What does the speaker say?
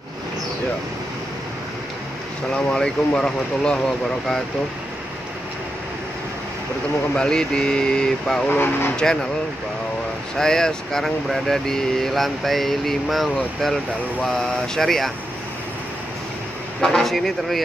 Ya. Assalamualaikum warahmatullahi wabarakatuh. Bertemu kembali di Pak Ulum Channel. Bahwa saya sekarang berada di lantai 5 Hotel Dalwa Syariah. Dari sini terlihat